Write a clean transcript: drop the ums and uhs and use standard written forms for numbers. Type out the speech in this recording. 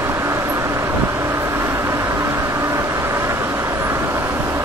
(no speech)